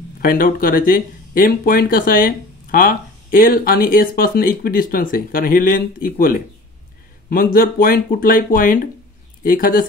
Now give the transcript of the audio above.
Find out करायचे. M point कसा आहे? हा एल आणि एस पासून इक्विडिस्टन्स आहे, कारण हे लेंथ इक्वल आहे. मग जर पॉईंट, कुठलाही पॉईंट एखाद्या